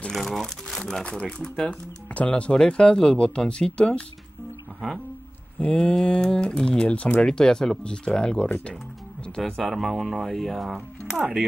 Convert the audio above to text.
Y luego las orejitas. Son las orejas, los botoncitos. Ajá. Y el sombrerito ya se lo pusiste, ¿verdad? El gorrito. Sí. Entonces arma uno ahí a Mario.